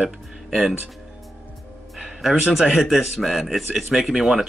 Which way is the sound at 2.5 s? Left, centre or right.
Centre.